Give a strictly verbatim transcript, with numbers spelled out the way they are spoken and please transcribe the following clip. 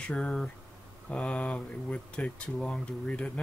Sure, uh, it would take too long to read it now.